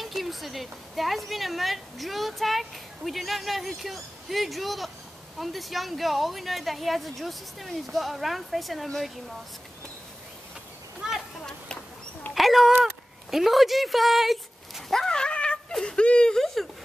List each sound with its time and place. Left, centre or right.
0.0 s a woman's voice: centre
11.0 s a sound: centre
12.4 s a sound: centre
12.8 s speech: centre
15.0 s dog: centre
15.8 s speech: left
16.3 s speech: centre